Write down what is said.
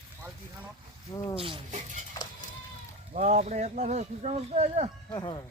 পালকি খানত। বাপরে, এতলা ফের সুচামক তো।